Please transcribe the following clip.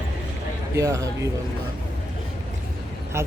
ইয়া হাবিবাল্লাহ।